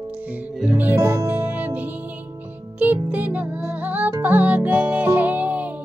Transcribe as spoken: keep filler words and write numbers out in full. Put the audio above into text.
मेरा दिल भी कितना पागल है।